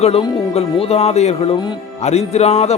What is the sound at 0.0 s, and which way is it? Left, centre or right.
Speech, left.